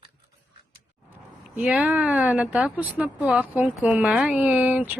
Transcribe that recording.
Yan, natapos na po akong kumain.